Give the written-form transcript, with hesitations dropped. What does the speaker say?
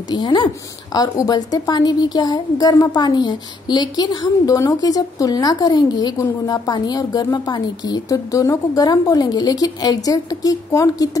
है ना, और उबलते पानी भी क्या है, गर्म पानी है। लेकिन हम दोनों की जब तुलना करेंगे गुनगुना पानी और गर्म पानी की, तो दोनों को गर्म बोलेंगे, लेकिन एग्जैक्ट की कौन कितना।